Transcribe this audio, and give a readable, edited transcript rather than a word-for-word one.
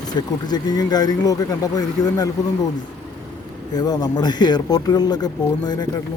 Security ചെക്കിങ്ങും കാര്യങ്ങളും ഒക്കെ കണ്ടപ്പോൾ എനിക്ക് തന്നെ അത്ഭുതം തോന്നി. ഏതാ നമ്മുടെ എയർപോർട്ടുകളിലൊക്കെ പോകുന്നതിനെക്കാട്ടിലും.